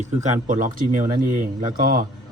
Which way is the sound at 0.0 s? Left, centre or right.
Right.